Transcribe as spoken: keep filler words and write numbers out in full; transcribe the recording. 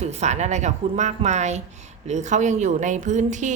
สื่อสารอะไรกับคุณมากมาย หรือเขายังอยู่ในพื้นที่